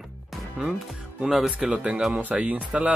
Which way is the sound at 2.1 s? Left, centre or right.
Right.